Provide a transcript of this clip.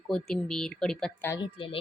कोथिंबीर, कढीपत्ता घेतलेला आहे.